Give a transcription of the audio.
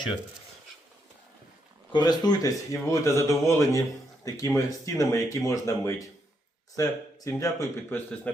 Що користуйтесь і будете задоволені такими стінами, які можна мити. Все, всім дякую, підписуйтесь на